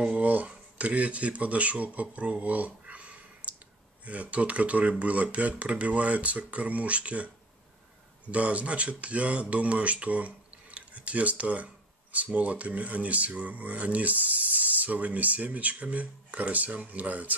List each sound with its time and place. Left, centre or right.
0.1 s speech: right
8.3 s speech: right